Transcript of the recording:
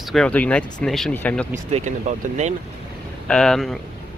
Square of the United Nations, if I'm not mistaken about the name.